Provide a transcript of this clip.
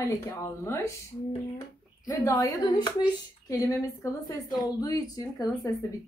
Eki almış ve da'ya dönüşmüş. Kelimemiz kalın sesli olduğu için kalın sesli.